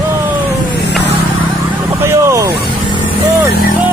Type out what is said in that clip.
Ano ba kayo? Oy!